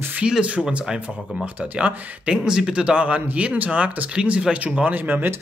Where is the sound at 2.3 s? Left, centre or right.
Centre.